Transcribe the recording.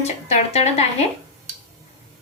तडतडत आहे.